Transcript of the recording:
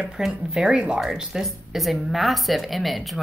Print very large. This is a massive image.